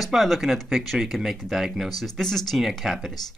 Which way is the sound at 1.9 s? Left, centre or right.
Centre.